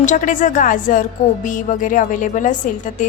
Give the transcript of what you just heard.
तुमच्याकडे जर गाजर, कोबी वगैरे अवेलेबल असेल तर ते.